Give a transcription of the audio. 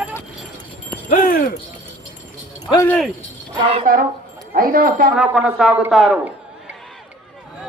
కొనసాగుతారు. ఐదవ స్థానంలో కొనసాగుతారు.